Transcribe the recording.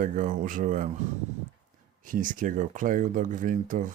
Tego użyłem chińskiego kleju do gwintów.